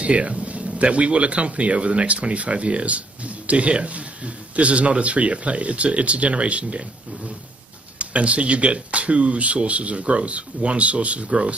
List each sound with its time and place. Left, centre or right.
0.0 s speech: right
8.0 s speech: right